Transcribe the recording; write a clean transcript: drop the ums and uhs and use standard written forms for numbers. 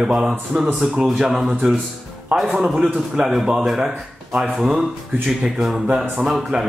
Bağlantısının nasıl kurulacağını anlatıyoruz. iPhone'a Bluetooth klavye bağlayarak iPhone'un küçük ekranında sanal klavye